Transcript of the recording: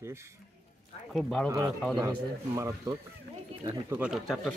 শেষ। খুব ভালো করে খাওয়া দাওয়া হয়েছে, মারাত্মক। এখন তো কত 4টা।